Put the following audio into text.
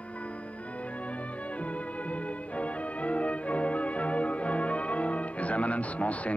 His Eminence Monsignor.